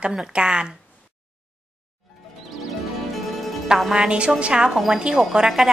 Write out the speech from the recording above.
กำหนดการ ต่อมาในช่วงเช้าของวันที่ 6 กรกฎา